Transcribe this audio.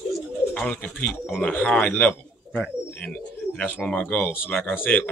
I want to compete on a high level. Right. And that's one of my goals. So like I said,